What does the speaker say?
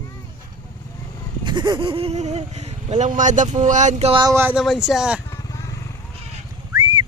Walang madapuan, kawawa naman siya.